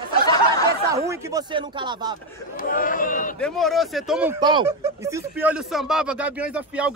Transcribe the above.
Essa sua cabeça ruim que você nunca lavava. Demorou, você toma um pau. E se os piolhos sambava, Gaviões da Fiel.